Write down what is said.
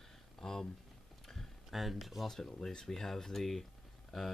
And last but not least, we have the